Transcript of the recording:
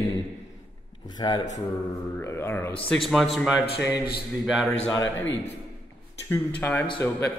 We've had it for, I don't know, 6 months. We might have changed the batteries on it maybe 2 times, so